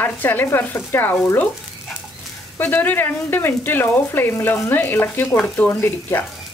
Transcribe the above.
അരച്ചാലേ perfect ആവുള്ളൂ. അപ്പോൾ ഇതൊരു 2 മിനിറ്റ് ലോ ഫ്ലെയിമിലൊന്ന് ഇളക്കി കൊടുത്തുകൊണ്ടിരിക്കുക.